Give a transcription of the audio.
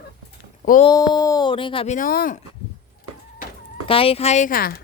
โอ้ นี่ค่ะพี่น้อง ไก่ไข่ค่ะ